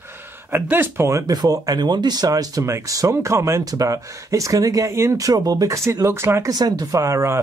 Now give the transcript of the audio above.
At this point, before anyone decides to make some comment about it's going to get you in trouble because it looks like a centerfire